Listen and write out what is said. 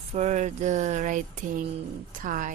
For the writing Thai.